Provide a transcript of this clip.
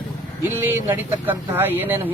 ಇಲ್ಲಿ ನಡೀತಕ್ಕಂತಹ ಏನೇನು.